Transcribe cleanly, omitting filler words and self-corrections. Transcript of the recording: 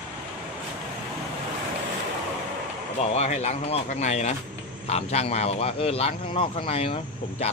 เขาบอกว่าให้ล้างข้างนอกข้างในนะ ถามช่างมาบอกว่าเออล้างข้างนอกข้างในนะผมจัด